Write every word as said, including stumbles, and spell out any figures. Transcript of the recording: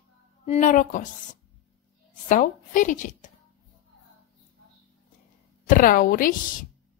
Norocos sau fericit. Traurig.